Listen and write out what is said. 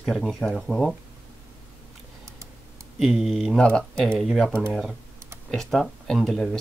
Que reiniciar el juego. Y nada, yo voy a poner esta en DLD.